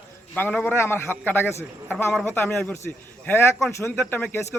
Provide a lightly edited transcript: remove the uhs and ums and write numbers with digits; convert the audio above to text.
ভাঙানোর পরে আমার হাত কাটা গেছে। তারপর আমার পথে আমি আই পড়ছি। হ্যাঁ, এখন সন্ধ্যার টাইমে কেস।